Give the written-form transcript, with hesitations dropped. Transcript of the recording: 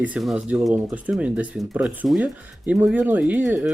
В нас в діловому костюмі, десь він працює, ймовірно, і.